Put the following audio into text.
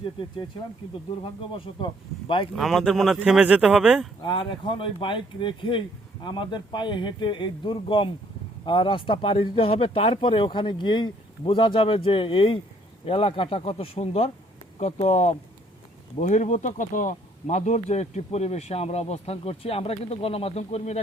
যেতে চেয়েছিলাম, কিন্তু দুর্ভাগ্যবশত বাইক আমাদের মনে হয় থেমে যেতে হবে। আর এখন ওই বাইক রেখেই আমাদের পায়ে হেঁটে এই দুর্গম রাস্তা পাড়ি দিতে হবে। তারপরে ওখানে গিয়েই বোঝা যাবে যে এই এলাকাটা কত সুন্দর, কত বহির্ভূত, কত মাধুর্য একটি পরিবেশে আমরা অবস্থান করছি। আমরা কিন্তু গণমাধ্যম কর্মীরা।